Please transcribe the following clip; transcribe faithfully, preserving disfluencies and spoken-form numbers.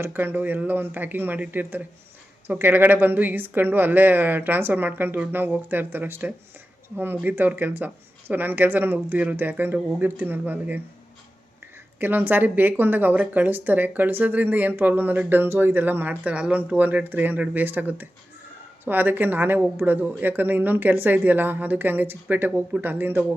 ಹರ್ಕೊಂಡು ಎಲ್ಲ ಒಂದು ಪ್ಯಾಕಿಂಗ್ ಮಾಡಿಟ್ಟಿರ್ತಾರೆ. ಸೊ ಕೆಳಗಡೆ ಬಂದು ಈಸ್ಕೊಂಡು ಅಲ್ಲೇ ಟ್ರಾನ್ಸ್ಫರ್ ಮಾಡ್ಕೊಂಡು ದುಡ್ಡನ್ನ ಹೋಗ್ತಾ ಇರ್ತಾರೆ ಅಷ್ಟೇ. ಸೊ ಮುಗೀತು ಅವ್ರ ಕೆಲಸ. ಸೊ ನನ್ನ ಕೆಲಸನೂ ಮುಗ್ದಿರುತ್ತೆ, ಯಾಕಂದರೆ ಹೋಗಿರ್ತೀನಲ್ವ ಅಲ್ಲಿಗೆ. ಕೆಲವೊಂದು ಸಾರಿ ಬೇಕು ಅಂದಾಗ ಅವರೇ ಕಳಿಸ್ತಾರೆ. ಕಳಿಸೋದ್ರಿಂದ ಏನು ಪ್ರಾಬ್ಲಮ್ ಅಂದರೆ ಡನ್ಸೋ ಇದೆಲ್ಲ ಮಾಡ್ತಾರೆ, ಅಲ್ಲೊಂದು two hundred three hundred waste ಆಗುತ್ತೆ. ಸೊ ಅದಕ್ಕೆ ನಾನೇ ಹೋಗ್ಬಿಡೋದು, ಯಾಕಂದರೆ ಇನ್ನೊಂದು ಕೆಲಸ ಇದೆಯಲ್ಲ, ಅದಕ್ಕೆ ಹಂಗೆ ಚಿಕ್ಕಪೇಟೆಗೆ ಹೋಗ್ಬಿಟ್ಟು ಅಲ್ಲಿಂದ ಹೋಗಿ.